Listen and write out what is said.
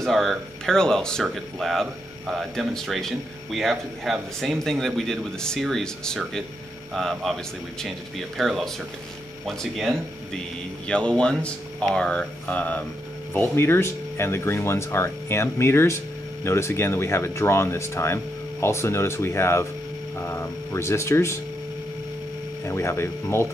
Is our parallel circuit lab demonstration. We have to have the same thing that we did with the series circuit. Obviously, we've changed it to be a parallel circuit. Once again, the yellow ones are voltmeters and the green ones are ammeters. Notice again that we have it drawn this time. Also notice we have resistors and we have a